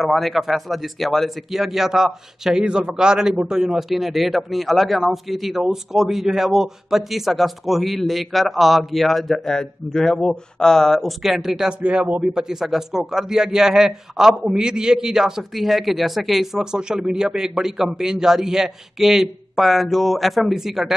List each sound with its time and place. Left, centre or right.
0.0 s a man's voice: centre
1.5 s a man's voice: centre
2.6 s a man's voice: right
3.7 s a man's voice: centre
11.2 s a man's voice: centre
16.7 s a man's voice: centre